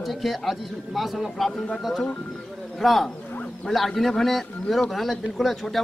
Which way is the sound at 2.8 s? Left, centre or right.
Centre.